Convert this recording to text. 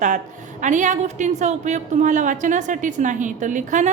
आणि या गोष्टींचा उपयोग तुम्हाला वाचनासाठीच नाही तर लिखाणा.